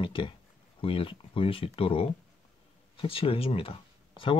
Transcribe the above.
있게 보일 수 있도록 색칠을 해줍니다.